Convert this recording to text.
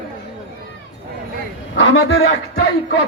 আমাদের একটাই কথা।